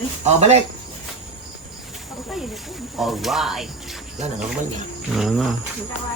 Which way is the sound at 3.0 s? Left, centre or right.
Centre.